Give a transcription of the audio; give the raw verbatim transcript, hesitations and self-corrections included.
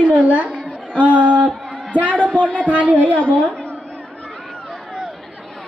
होला। जाडो पर्न थाल्यो है अब।